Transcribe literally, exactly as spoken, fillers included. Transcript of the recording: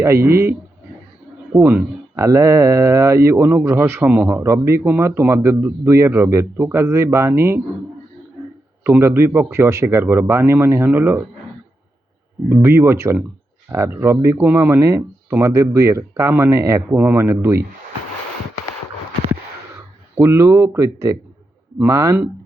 I কোন আলাই অনুগ্রহ সমূহ, রব্বিকুমা তোমাদের দুইয়ের রবের, তুকাজে বানি তোমরা দুই পক্ষে অস্বীকার করো। বানি মানে হলো দুই বচন, আর রব্বিকুমা মানে তোমাদের দুইয়ের, কা মানে এক, কুমা মানে দুই। কুল্লু প্রত্যেক, মান।